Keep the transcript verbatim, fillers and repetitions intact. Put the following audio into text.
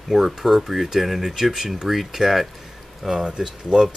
more appropriate than an Egyptian breed cat. Uh, just loved.